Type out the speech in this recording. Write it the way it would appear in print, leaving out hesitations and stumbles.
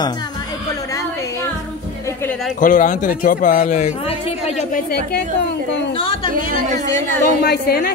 Nada más, el colorante es el que le da el colorante le echó para darle. Ah, chipa, yo pensé que con No, también la canela. Con maicena.